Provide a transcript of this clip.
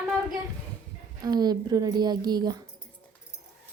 ಇಬ್ಬರು ರೆಡಿಯಾಗಿ ಈಗ.